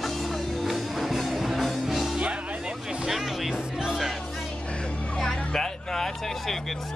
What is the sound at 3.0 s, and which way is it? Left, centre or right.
Music, centre.